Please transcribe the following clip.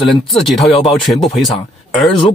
只能自己掏腰包全部赔偿。而如